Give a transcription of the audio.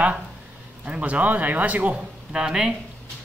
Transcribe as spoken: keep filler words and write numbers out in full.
라는 거죠. 자, 이거 하시고 그 다음에.